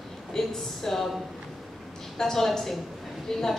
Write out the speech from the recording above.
That's all I'm saying. You'll have